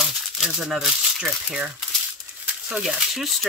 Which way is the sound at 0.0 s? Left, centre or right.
Centre.